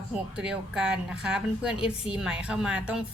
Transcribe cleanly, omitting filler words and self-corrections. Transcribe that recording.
6ตัวเดียวกันนะคะ เพื่อนๆ FC ใหม่เข้ามาต้อง